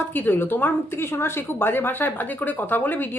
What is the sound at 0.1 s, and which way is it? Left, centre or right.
A woman's voice, left.